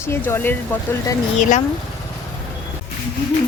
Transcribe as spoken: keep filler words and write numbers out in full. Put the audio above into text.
জলের বোতলটা নিয়ে এলাম।